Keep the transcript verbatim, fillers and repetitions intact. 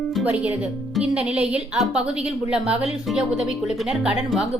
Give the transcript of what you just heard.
வருகிறது. இந்த நிலையில் அப்பகுதியில் உள்ள மகளிர் சுய உதவிக் குழுவினர் கடன் வாங்கு.